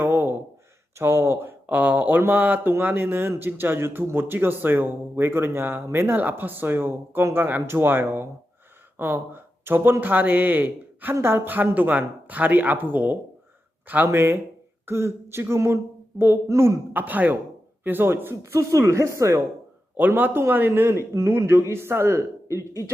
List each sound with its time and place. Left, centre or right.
0.0 s a sound: right
0.9 s speech: right
16.9 s speech: right
18.7 s speech: right
20.0 s speech: right